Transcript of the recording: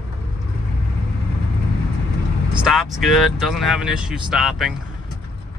Stops good, doesn't have an issue stopping.